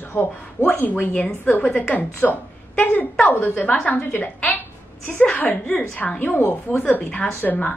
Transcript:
候，我以为颜色会再更重，但是到我的嘴巴上就觉得，哎，其实很日常，因为我肤色比它深嘛。